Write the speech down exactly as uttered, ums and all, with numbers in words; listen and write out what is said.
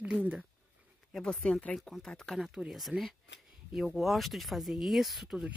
Linda. É você entrar em contato com a natureza, né? E eu gosto de fazer isso todo dia.